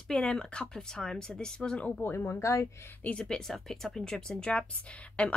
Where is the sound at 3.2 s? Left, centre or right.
Centre.